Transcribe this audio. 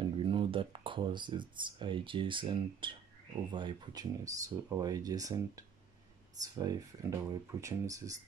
And we know that cos is adjacent over hypotenuse. So our adjacent is 5 and our hypotenuse is